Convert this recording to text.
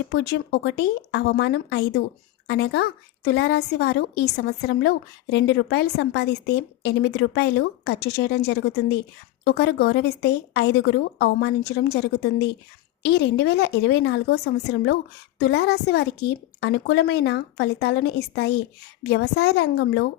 పూజ్యం 1, అవమానం 5. అనగా తులారాశి వారు ఈ సంవత్సరంలో 2 రూపాయలు సంపాదిస్తే 8 రూపాయలు ఖర్చు చేయడం జరుగుతుంది. ఒకరు గౌరవిస్తే 5గురు అవమానించడం జరుగుతుంది. ఈ 2024 సంవత్సరంలో తులారాశి వారికి అనుకూలమైన ఫలితాలను ఇస్తాయి. వ్యవసాయ రంగంలో.